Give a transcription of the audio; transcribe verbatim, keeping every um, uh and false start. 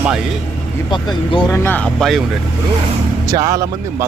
అమ్మాయి, ఈ పక్క ఇంకెవరన్నా అబ్బాయి ఉండేటప్పుడు చాలామంది.